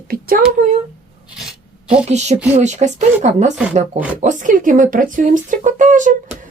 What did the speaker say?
Підтягую. Поки що пілочка, спинка в нас однакові. Оскільки ми працюємо з трикотажем,